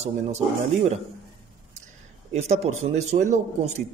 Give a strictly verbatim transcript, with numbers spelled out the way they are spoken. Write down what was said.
O menos a una libra. Esta porción de suelo constituye